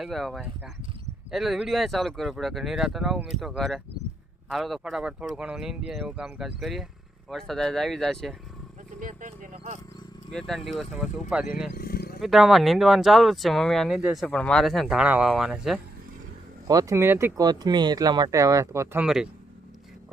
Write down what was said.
ગયો ભાઈ કા. એટલે વિડીયો અહીં ચાલુ કરવો પડે કે નિરાતન આવું મિત્રો ઘરે. હાલો તો ફટાફટ થોડું ઘણું નીંદીએ, એવું કામકાજ કરીએ. વરસાદ આજે આવી જશે. પછી 2-3 દિવસનો બસ ઉપાધિ નહીં. મિત્રો, આમાં નીંદવાનું ચાલુ જ છે. મમ્મી આ નીંદે છે, પણ મારે છે ને ધાણા વાવવાના છે. કોથમી નથી, કોથમી, એટલા માટે હવે કોથમરી.